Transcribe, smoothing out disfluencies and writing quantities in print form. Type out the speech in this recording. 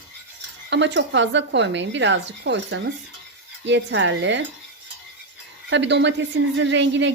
Ama çok fazla koymayın. Birazcık koysanız yeterli. Tabi domatesinizin rengine